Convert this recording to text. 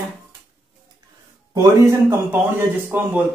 coordination compound या जिसको हम बोलते